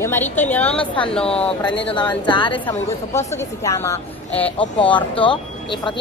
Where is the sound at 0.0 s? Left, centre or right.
Centre.